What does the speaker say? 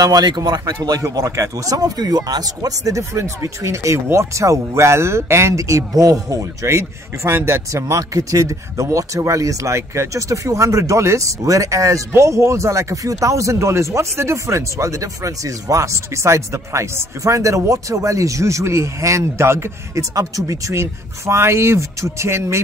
Assalamu alaikum wa rahmatullahi wa barakatuh. Some of you ask, what's the difference between a water well and a borehole, right? You find that marketed, the water well is like just a few hundred dollars, whereas boreholes are like a few thousand dollars. What's the difference? Well, the difference is vast besides the price. You find that a water well is usually hand dug. It's up to between 5 to 10, maybe.